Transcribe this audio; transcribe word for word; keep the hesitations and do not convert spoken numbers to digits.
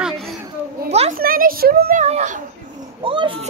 बस मैंने शुरू में आया और।